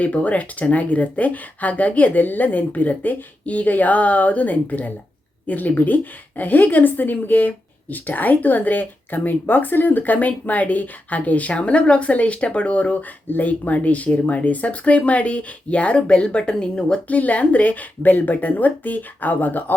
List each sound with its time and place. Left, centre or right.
0.0 s a woman's voice: left
17.1 s a woman's voice: left